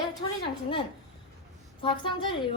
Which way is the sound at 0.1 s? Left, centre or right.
Centre.